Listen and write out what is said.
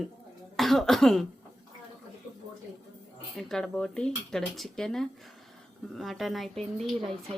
ఇక్కడ బోటి, ఇక్కడ చికెన్, మటన్ అయిపోయింది, రైస్.